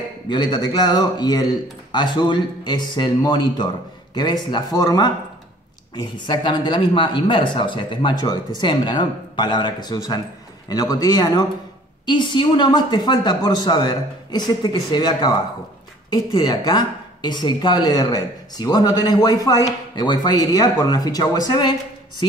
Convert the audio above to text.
Violeta teclado y el azul es el monitor. Que ves, la forma es exactamente la misma, inversa, o sea, este es macho, este es hembra, ¿no? Palabras que se usan en lo cotidiano. Y si uno más te falta por saber, es este que se ve acá abajo. Este de acá es el cable de red. Si vos no tenés Wi-Fi, el Wi-Fi iría por una ficha USB, ¿sí?